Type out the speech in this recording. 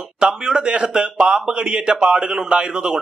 തമ്പിയുടെ ദേഹത്ത് പാമ്പ് കടിയേറ്റ പാടുകൾ ഉണ്ടായിരുന്നത്.